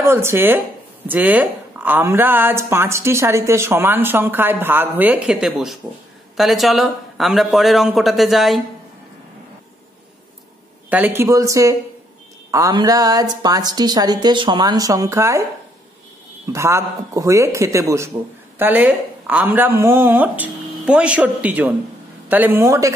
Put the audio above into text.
বলছে যে আমরা আজ 5টি সারিতে সমান সংখ্যায় ভাগ হয়ে খেতে বসবো। তাহলে চলো আমরা পরের অঙ্কটাতে যাই। তাহলে কি বলছে, আমরা আজ 5টি সারিতে সমান সংখ্যায় ভাগ হয়ে খেতে বসবো। তাহলে আমরা মোট 65 জন, তাহলে মোট।